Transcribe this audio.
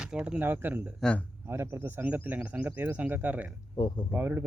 തോട്ടത്തിന്റെ ആൾക്കാരുണ്ട്. അവരപ്പുറത്ത് സംഘത്തിൽ അങ്ങനെ സംഘത്തെ ഏത് സംഘക്കാരുടെ. ഓഹോ. അപ്പോൾ അവരോട്.